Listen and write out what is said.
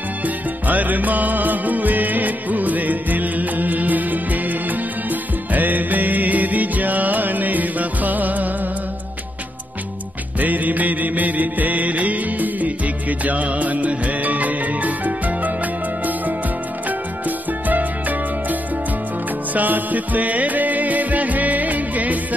अरमा हुए पूरे दिल के, ऐ मेरी जाने वफा। तेरी मेरी मेरी तेरी एक जान है। साथ तेरे रहेंगे।